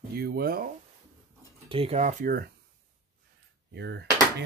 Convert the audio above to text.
You will take off your